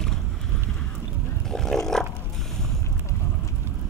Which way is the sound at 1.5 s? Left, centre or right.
Centre.